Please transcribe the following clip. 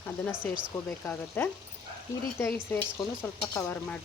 ಅದನ್ನು ಸೇರಿಸ್ಕೋಬೇಕಾಗತ್ತೆ. ಈ ರೀತಿಯಾಗಿ ಸೇರಿಸ್ಕೊಂಡು ಸ್ವಲ್ಪ ಕವರ್ ಮಾಡಿ.